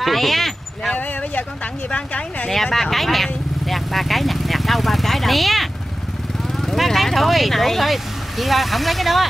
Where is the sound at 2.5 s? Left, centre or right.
Centre.